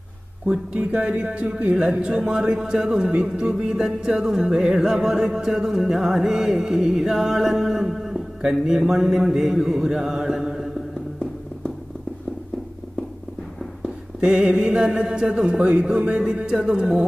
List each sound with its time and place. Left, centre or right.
0.9 s music: centre
14.2 s music: centre